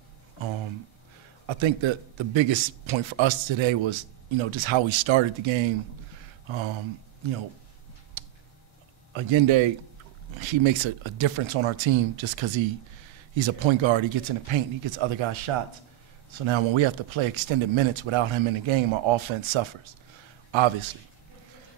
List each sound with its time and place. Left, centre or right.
1.5 s a man's voice: right
8.2 s a sound: right
9.1 s a man's voice: right